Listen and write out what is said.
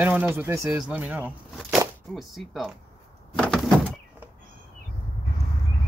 Anyone knows what this is, let me know. Ooh, a seatbelt.